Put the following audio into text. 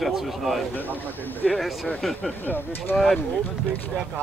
Dazwischen ne? Ja, wir schneiden.